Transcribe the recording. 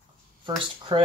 First